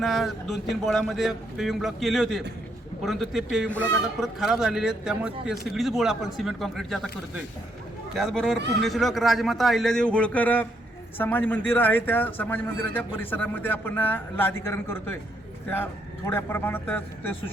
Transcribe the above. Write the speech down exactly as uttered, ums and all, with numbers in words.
दोन तीन बोळामध्ये paving block केले होते, परंतु ते पेविंग ब्लॉक आता परत खराब झालेले आहेत, त्यामुळे ते सगळीच बोळ आपण सिमेंट कॉन्क्रीटची आता करतोय. त्याचबरोबर पुण्यश्लोक राजमाता अहिल्यादेवी होळकर समाज मंदिर आहे, त्या समाज मंदिराच्या परिसरामध्ये आपण लादीकरण करतोय. त्या थोड्या प्रमाणात ते.